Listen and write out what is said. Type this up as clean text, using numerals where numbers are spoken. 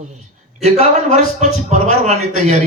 51 વર્ષ પછી પરવારવાની તૈયારી.